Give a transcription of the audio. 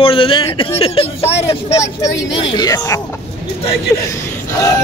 More than that. People be fighting for like 30 minutes. Yeah.